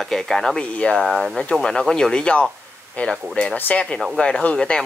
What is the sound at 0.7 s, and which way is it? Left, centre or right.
Speech, centre.